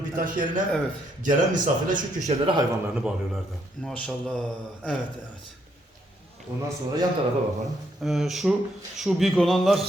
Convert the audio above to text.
Bir taş yerine. Evet. Gelen misafirler şu köşelere hayvanlarını bağlıyorlardı. Maşallah. Evet. Ondan sonra yan tarafa bakalım. Şu büyük olanlar.